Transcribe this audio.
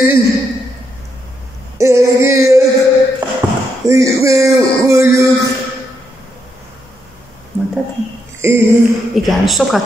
Vagyok. Mondtad? Igen. Igen, sokat.